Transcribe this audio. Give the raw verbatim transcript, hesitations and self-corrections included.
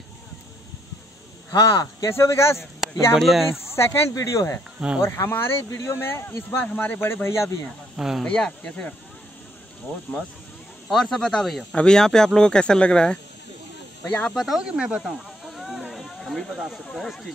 हाँ, कैसे हो विकास? ये हम लोग की सेकंड वीडियो है। हाँ। और हमारे वीडियो में इस बार हमारे बड़े भैया भी हैं। हाँ। भैया कैसे हो? बहुत मस्त। और सब बताओ भैया। अभी यहाँ पे आप लोगों को कैसा लग रहा है? भैया आप बताओ कि मैं बताऊं? हम ही बता सकते हैं इस चीज।